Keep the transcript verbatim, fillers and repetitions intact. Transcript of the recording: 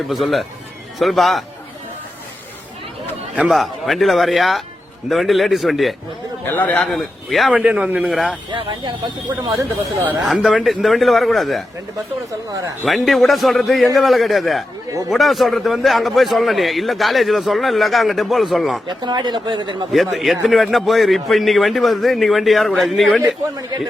இப்ப சொல்லு, சொல்லுப்பா. ஏம்பா வண்டியில வரியா? இந்த வண்டி லேடிஸ் வண்டி. எல்லாரும் யாரு ஏன் வண்டின்னு வந்து நின்னுங்கற? ஏன் வண்டி அந்த பஸ் கூட்டமா வருது, இந்த பஸ்ல வரேன். அந்த வண்டி இந்த வண்டியில வரக்கூடாது. ரெண்டு பஸ் கூட சொல்லுங்க வரேன். வண்டி விட சொல்றது எங்க வேலை கிடையாது. விட சொல்றது வந்து அங்க போய் சொல்லணும் நீ. இல்ல காலேஜ்ல சொல்லணும், இல்லக்கா அங்க டெப்போல சொல்லணும். எத்தனை வாட்டியில போயிருக்கு தெரியுமா? எத்த- எத்தனை வாட்டினா போயிரு. இப்ப இன்னைக்கு வண்டி வருது, இன்னைக்கு வண்டி ஏறக்கூடாது. இன்னைக்கு வண்டி போன் பண்ணி கேட்டு.